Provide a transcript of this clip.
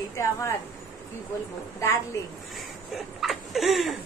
এটা আমার কি বলবো, ডার্লিং।